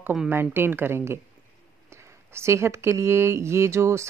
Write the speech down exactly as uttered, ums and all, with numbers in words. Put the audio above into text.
Maintain करेंगे। सेहत के लिए ये जो।